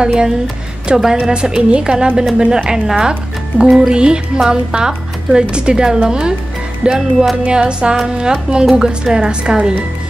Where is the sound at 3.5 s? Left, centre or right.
Right.